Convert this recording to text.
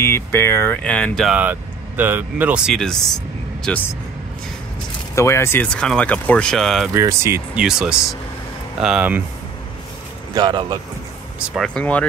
Bare, and the middle seat is just, the way I see it, it's kind of like a Porsche rear seat, useless. Gotta look, sparkling water.